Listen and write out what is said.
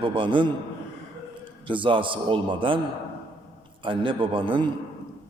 Babanın rızası olmadan, anne babanın